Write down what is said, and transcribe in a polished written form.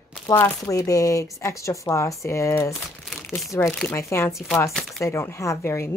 Floss away bags, extra flosses. This is where I keep my fancy flosses because I don't have very